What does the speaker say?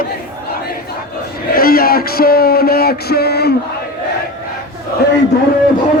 এই action, action, এই ধরো ধরো।